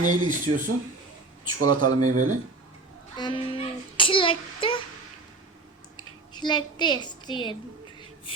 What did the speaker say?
Neyli istiyorsun? Çikolatalı meyveli. Çilekli. Çilekli istiyorum.